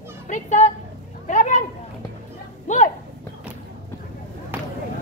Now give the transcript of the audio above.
Periksa kerapian. Mulai.